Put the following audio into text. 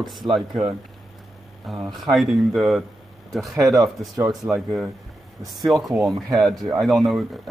Like hiding the head of the strokes like a silkworm head. I don't know.